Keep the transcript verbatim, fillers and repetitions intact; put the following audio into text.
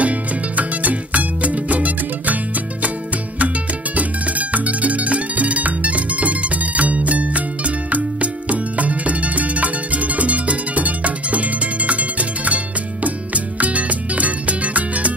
(no speech)